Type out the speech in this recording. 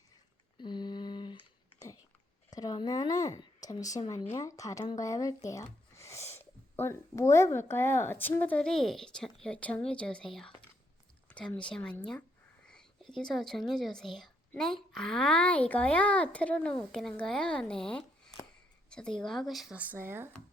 네. 그러면은 잠시만요. 다른 거 해볼게요. 뭐 해볼까요? 친구들이 정해주세요. 잠시만요. 여기서 정해주세요. 네? 아, 이거요? 트로는 웃기는 거요? 네. 저도 이거 하고 싶었어요.